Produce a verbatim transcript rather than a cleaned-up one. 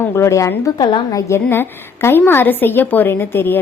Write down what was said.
உங்களுடைய அன்புக்கெல்லாம் நான் என்ன கைமாறு செய்ய போறேன்னு தெரியல.